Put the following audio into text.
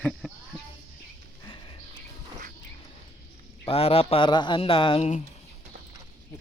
Para-paraan lang.